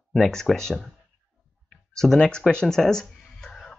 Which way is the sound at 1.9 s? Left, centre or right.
Centre.